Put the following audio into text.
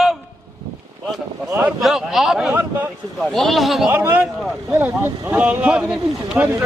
Ya abi. Vallahi bak. Gel hadi gel. Allah Allah. Hadi ver. Hadi.